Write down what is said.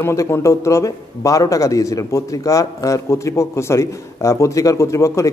মধ্যে কোনটা উত্তর হবে? 12 টাকা দিয়েছিলেন। পত্রিকার কর্তৃপক্ষ।